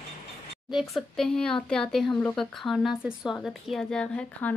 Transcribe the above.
देख सकते हैं आते आते हम लोग का खाना से स्वागत किया जा रहा है। खाना।